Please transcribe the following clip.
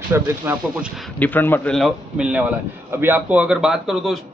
Fabrics में आपको कुछ डिफरेंट मटेरियल मिलने वाला है। अभी आपको अगर बात करूँ तो।